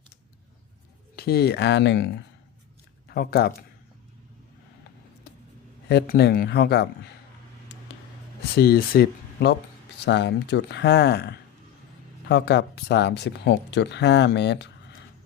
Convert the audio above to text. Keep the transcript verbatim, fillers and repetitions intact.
ที่ อาร์ หนึ่ง เท่ากับ เอช หนึ่ง เท่ากับ สี่สิบลบสามจุดห้า เท่ากับ สามสิบหกจุดห้า เมตร